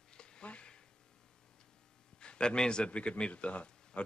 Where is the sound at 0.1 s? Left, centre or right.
Centre.